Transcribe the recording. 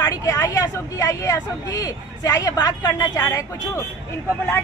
गाड़ी के। आइए अशोक जी, आइए अशोक जी से आइए, बात करना चाह रहे हैं कुछ, इनको बुला।